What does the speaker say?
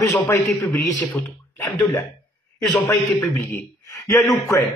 Ils n'ont pas été publiés ces photos. الحمد لله. Ils n'ont pas été publiés. يا لو كان.